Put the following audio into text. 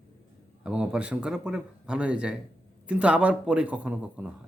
এবং অপারেশন করার পরে ভালো হয়ে যায়, কিন্তু আবার পরে কখনো কখনো হয়।